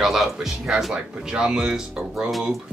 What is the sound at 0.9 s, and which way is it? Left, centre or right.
Speech, centre.